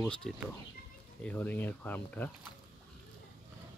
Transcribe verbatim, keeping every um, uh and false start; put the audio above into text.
অবস্থিত এই হরিণের ফার্মটা।